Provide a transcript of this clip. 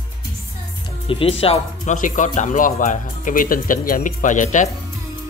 Thì phía sau nó sẽ có trạm loa và cái vi tinh chỉnh dải mic và dải treble.